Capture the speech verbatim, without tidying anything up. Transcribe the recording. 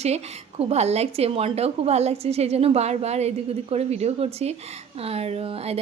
খুব ভালো লাগছে, মনটাও খুব ভালো লাগছে, সেই জন্য বারবার এদিক ওদিক করে ভিডিও করছি। আর।